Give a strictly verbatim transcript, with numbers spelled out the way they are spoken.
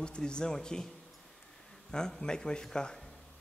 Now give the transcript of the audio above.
Lustrezão aqui. Hã? Como é que vai ficar?